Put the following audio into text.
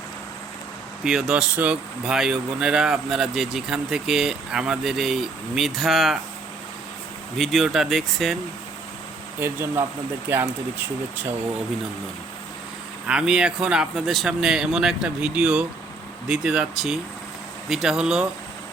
প্রিয় দর্শক ভাই ও বোনেরা, আপনারা যে যেখান থেকে আমাদের এই মেধা ভিডিওটা দেখছেন, এর জন্য আপনাদেরকে আন্তরিক শুভেচ্ছা ও অভিনন্দন। আমি এখন আপনাদের সামনে এমন একটা ভিডিও দিতে যাচ্ছি, যেটা হলো